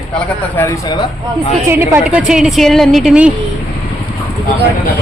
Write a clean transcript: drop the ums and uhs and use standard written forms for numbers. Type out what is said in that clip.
కలకత్తా శారీస్ కదా. తీసుకొచ్చేయండి, పట్టుకొచ్చేయండి చీరలన్నిటినీ.